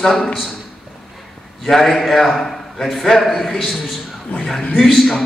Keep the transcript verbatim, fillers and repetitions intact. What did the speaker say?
Opstandelse. Jeg er retfærdig i Kristus, og jeg er nyskabt.